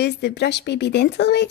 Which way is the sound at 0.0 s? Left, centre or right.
Left.